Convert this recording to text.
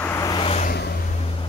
(no speech)